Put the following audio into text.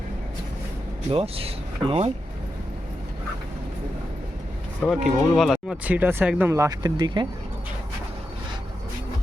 10, 9। আবার কি ভুল ভালো। আমার সিট আছে একদম লাস্টের দিকে।